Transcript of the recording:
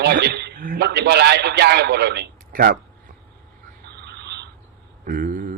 ว่ามันสิบ่หลายทุกอย่างเลยบ่เดี๋ยวนี้ ครับ